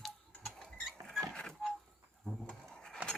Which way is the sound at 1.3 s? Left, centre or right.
Centre.